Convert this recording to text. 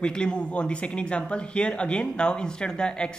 Quickly move on the second example. Here again, now instead of the x